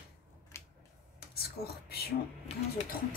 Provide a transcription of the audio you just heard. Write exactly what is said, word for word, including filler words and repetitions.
Scorpion, quinze au trente.